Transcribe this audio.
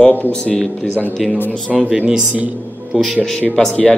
Pour se présenter, nous sommes venus ici pour chercher parce qu'il y a